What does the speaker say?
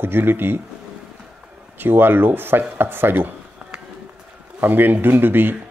Jullit yi ci wàllu faj ak faju. Xam ngeen dund bi.